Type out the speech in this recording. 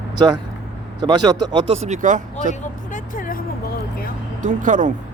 자, 맛이 어떻습니까? 자, 이거 프레첼을 한번 먹어볼게요. 뚱카롱.